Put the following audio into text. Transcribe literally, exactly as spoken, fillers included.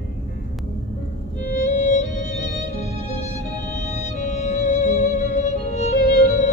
(no speech)